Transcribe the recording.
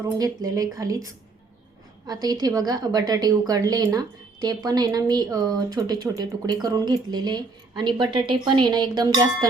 करून घेतलेलं आहे खालीच. आता इथे बघा बटाटे उकडले ना, ते पण आहे ना मी छोटे छोटे तुकडे करून घेतलेले आणि बटाटे पण आहे ना एकदम जास्त.